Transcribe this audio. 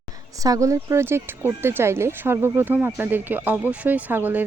ছাগলের প্রজেক্ট করতে চাইলে সর্বপ্রথম আপনাদেরকে অবশ্যই ছাগলের